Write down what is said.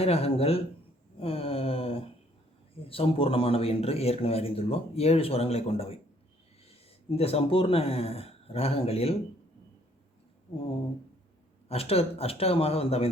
ராகங்கள் சம்பூர்ணமானவை என்று ஏற்கனவே அறிந்துள்ளோம். 7 ஸ்வரங்களை கொண்டவை. இந்த சம்பூர்ண ராகங்களில் அஷ்டகமாக வந்து.